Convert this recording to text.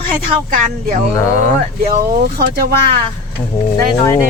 ให้เท่ากันเดี๋ยว เหรอ เดี๋ยวเขาจะว่า โอ้โห ได้น้อยได้